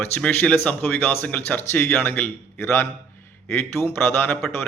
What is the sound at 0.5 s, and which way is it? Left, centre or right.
Speech, left.